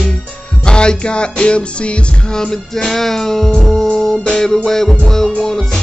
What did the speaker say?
I got MCs coming down, baby, where we wanna.